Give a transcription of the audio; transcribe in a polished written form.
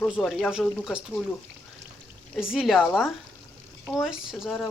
Прозорі. Я вже одну каструлю зіляла. Ось, зараз.